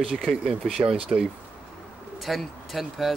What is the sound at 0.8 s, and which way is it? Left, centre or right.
Speech, centre.